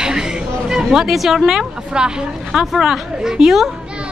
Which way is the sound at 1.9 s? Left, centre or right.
Right.